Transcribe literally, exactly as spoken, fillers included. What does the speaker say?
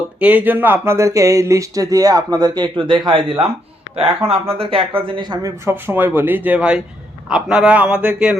এই জন্য আপনাদেরকে এই লিস্টে দিয়ে আপনাদেরকে একটু দেখাই দিলাম। তো এখন আপনাদেরকে একটা জিনিস আমি সব সময় বলি যে ভাই, আপনারা আমাদেরকে।